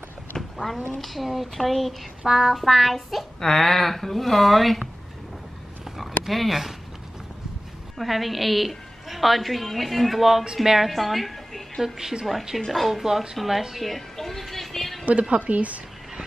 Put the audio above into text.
1, 2, 3, 4, 5, 6. À đúng rồi. Giỏi thế nhỉ. We're having a Audrey Wheaton vlogs marathon. Look, she's watching the old vlogs from last year with the puppies.